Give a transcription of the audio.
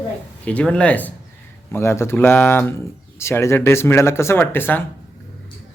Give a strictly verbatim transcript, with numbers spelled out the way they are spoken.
के जी वनला आहेस. मग आता तुला शाळेचा ड्रेस मिळाला, कसं वाटते सांग.